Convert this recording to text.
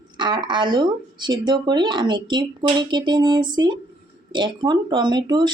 আর আলু সিদ্ধ করে আমি কিউব করে কেটে নিয়েছি। এখন টমেটো।